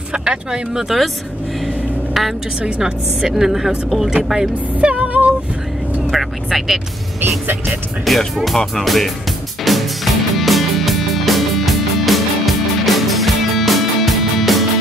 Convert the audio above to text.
At my mother's, just so he's not sitting in the house all day by himself. But I'm excited. Are you excited? Yes, but half an hour late.